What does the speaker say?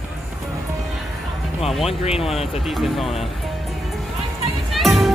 Come on, one green one, it's a decent bonus.